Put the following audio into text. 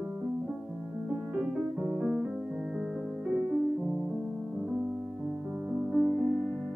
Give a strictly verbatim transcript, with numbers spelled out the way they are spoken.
(no speech)